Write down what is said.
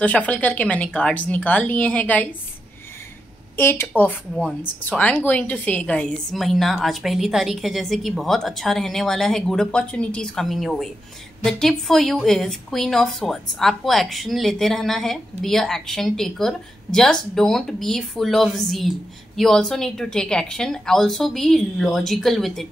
तो शफल करके मैंने कार्ड्स निकाल लिए हैं guys. Eight of Wands. So I am going to say guys, महीना आज पहली तारीख है, जैसे कि बहुत अच्छा रहने वाला है। Good opportunities coming your way. The tip for you is Queen of Swords. आपको एक्शन लेते रहना है। Be a action taker, just don't be full of zeal. You also need to take action, also be logical with it.